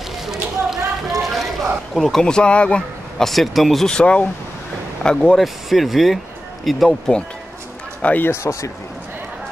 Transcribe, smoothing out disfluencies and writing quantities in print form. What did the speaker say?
Colocamos a água, acertamos o sal, agora é ferver e dar o ponto. Aí é só servir.